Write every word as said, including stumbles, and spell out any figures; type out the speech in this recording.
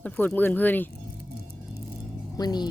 วันพุธมื้ออื่นเพื่อนี่ มื้อนี้